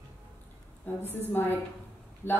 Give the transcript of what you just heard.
Now this is my last.